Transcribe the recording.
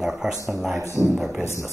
Their personal lives and in their business.